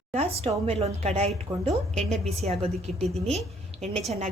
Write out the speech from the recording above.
ಈಗ ಸ್ಟವ್ ಮೇಲೆ ಒಂದು ಕಡಾಯಿ ಇಟ್ಕೊಂಡು ಎಣ್ಣೆ ಬಿಸಿ ಆಗೋದಕ್ಕೆ ಇಟ್ಟಿದ್ದೀನಿ. ಎಣ್ಣೆ ಚೆನ್ನಾಗಿ.